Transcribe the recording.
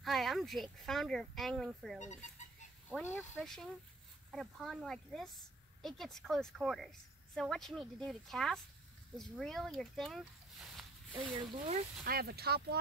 Hi, I'm Jake, founder of Angling for Relief. When you're fishing at a pond like this, it gets close quarters. So what you need to do to cast is reel your thing or your lure. I have a topwater.